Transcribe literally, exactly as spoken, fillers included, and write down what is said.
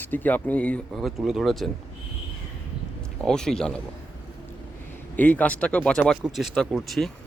গাছটিকে আপনি এইভাবে তুলে ধরেছেন, অবশ্যই জানাবো। এই গাছটাকেও বাঁচাবার খুব চেষ্টা করছি।